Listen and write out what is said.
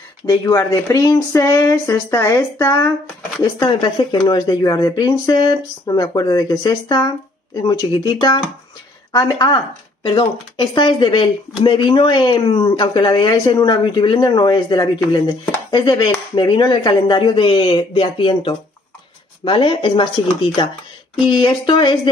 De You Are the Princess, esta me parece que no es de You Are the Princess, no me acuerdo de qué es esta, es muy chiquitita. Ah, perdón, esta es de Belle, me vino en, aunque la veáis en una Beauty Blender, no es de la Beauty Blender, es de Belle, me vino en el calendario de Adviento, ¿vale? Es más chiquitita. Y esto es de